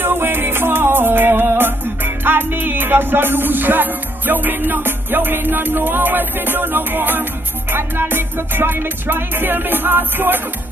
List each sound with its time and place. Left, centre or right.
0.0 s music: right